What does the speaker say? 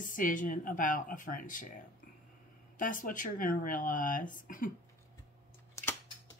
Decision about a friendship. That's what you're going to realize.